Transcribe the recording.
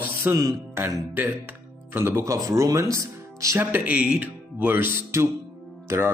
Sin and death from the book of Romans chapter 8 verse 2. There are